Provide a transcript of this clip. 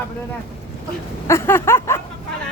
ไปเลยนะ